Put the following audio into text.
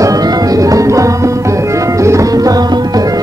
(no speech)